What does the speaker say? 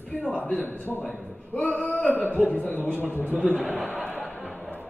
스페인어가 안 되잖아요. 처음 가니까. 그래서 더 불쌍해서 50원 더 던져주고.